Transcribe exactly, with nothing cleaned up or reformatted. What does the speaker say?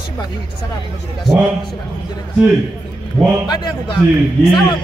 One, two, one, two, yeah.